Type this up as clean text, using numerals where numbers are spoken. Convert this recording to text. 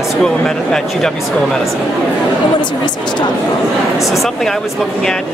At GW School of Medicine. And what is your research topic? So something I was looking at